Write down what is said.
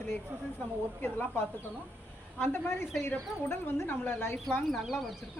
சில எக்ஸசைஸ், நம்ம ஒர்க் இதெல்லாம் பார்த்துக்கணும். அந்த மாதிரி செய்கிறப்ப உடல் வந்து நம்மளை லைஃப் லாங் நல்லா வச்சுருக்கும்.